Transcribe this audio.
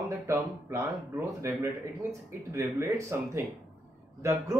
The term plant growth regulator, it means it regulates something. The group.